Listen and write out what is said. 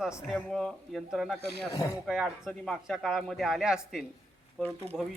असल्यामुळं, यंत्रणा कमी असल्यामुळं काही अडचणी मागच्या काळामध्ये आल्या असतील, परंतु भविष्य.